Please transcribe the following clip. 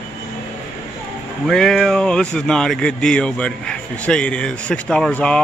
Well, this is not a good deal, but if you say it is, $6 off.